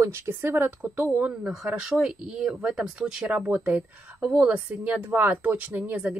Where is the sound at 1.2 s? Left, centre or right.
Centre.